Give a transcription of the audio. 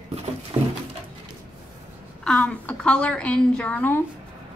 A color in journal.